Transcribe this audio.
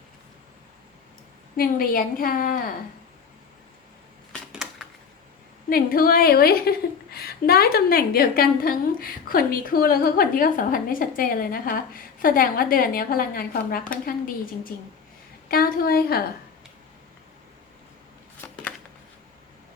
หนึ่งเหรียญค่ะ หนึ่งถ้วยอุ้ย ได้ตำแหน่งเดียวกันทั้งคนมีคู่แล้วก็คนที่ความสัมพันธ์ไม่ชัดเจนเลยนะคะ แสดงว่าเดือนนี้พลังงานความรักค่อนข้างดีจริงๆ 9ถ้วยค่ะ